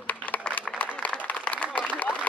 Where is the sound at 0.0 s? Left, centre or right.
Left.